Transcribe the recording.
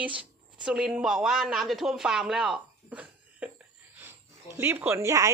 สุรินทร์บอกว่าน้ำจะท่วมฟาร์มแล้ว รีบขนย้าย